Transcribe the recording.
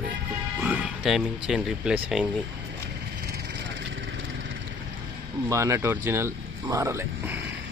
Timing chain replace అయింది. Bonnet original మారలే.